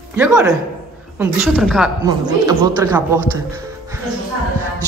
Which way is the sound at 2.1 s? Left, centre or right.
Centre.